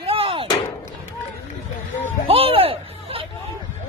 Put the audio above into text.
Get on! Hold it!